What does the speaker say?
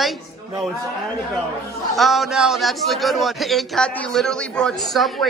No, it's Annabelle. Oh no, that's the good one. Aunt Kathy literally brought Subway.